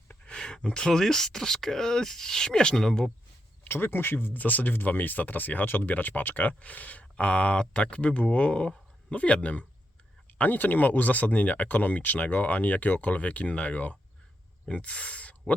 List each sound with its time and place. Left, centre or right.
0.3 s speech: centre
3.6 s a man's voice: left